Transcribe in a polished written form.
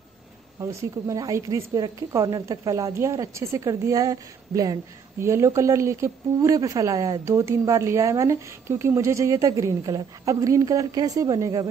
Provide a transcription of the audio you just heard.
और उसी को मैंने आई क्रीज पे रख के कॉर्नर तक फैला दिया और अच्छे से कर दिया है blend. Yellow colour लेके पूरे पे फैलाया है, 2-3 बार लिया है मैंने, क्योंकि मुझे चाहिए था ग्रीन कलर। अब ग्रीन कलर कैसे बनेगा?